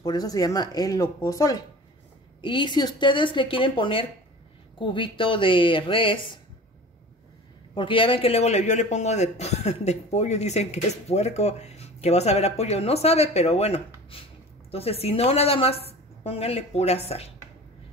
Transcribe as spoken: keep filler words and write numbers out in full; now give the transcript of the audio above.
Por eso se llama Elopozole. Y si ustedes le quieren poner cubito de res, porque ya ven que luego le, yo le pongo de, de pollo y dicen que es puerco, que va a saber a pollo. No sabe, pero bueno. Entonces, si no, nada más pónganle pura sal.